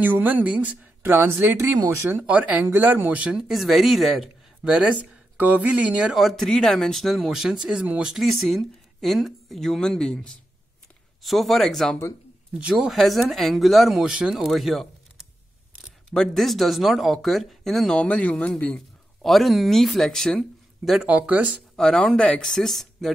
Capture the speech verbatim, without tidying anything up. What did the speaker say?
In human beings, translatory motion or angular motion is very rare, whereas curvilinear or three-dimensional motions is mostly seen in human beings. So for example, Joe has an angular motion over here, but this does not occur in a normal human being, or a knee flexion that occurs around the axis that